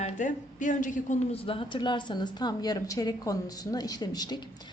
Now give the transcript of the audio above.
Bir önceki konumuzda hatırlarsanız tam yarım çeyrek konusunu işlemiştik.